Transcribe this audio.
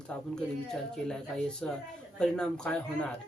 आपण कधी विचार केला आहे का? याचा परिणाम काय होणार?